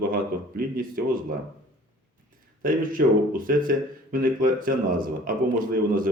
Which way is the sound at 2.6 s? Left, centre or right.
Right.